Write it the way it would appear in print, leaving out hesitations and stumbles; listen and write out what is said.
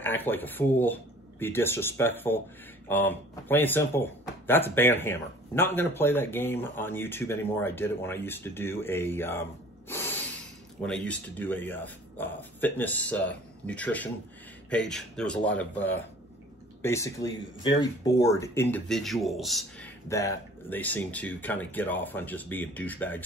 Act like a fool, be disrespectful. Plain and simple, that's a banhammer. Not gonna play that game on YouTube anymore. I did it when I used to do a fitness nutrition page. There was a lot of basically very bored individuals that they seem to kind of get off on just being douchebags.